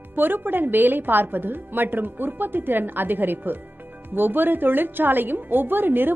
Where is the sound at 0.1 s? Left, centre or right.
Right.